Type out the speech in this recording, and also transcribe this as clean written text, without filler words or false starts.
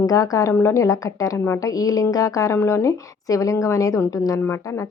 లింగాకారంలోనే ఇలా కట్టారనమాట. ఈ లింగాకారంలోనే శివలింగం అనేది ఉంటుందన్నమాట. నా.